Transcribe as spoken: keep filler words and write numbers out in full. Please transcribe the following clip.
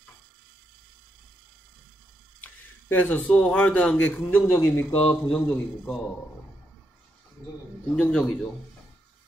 그래서 so hard 한 게 긍정적입니까? 부정적입니까? 긍정적입니다. 긍정적이죠.